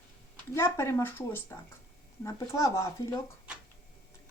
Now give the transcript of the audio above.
Я перемашу ось так. Напекла вафельок.